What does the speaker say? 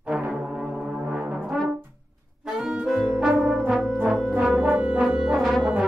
(no speech)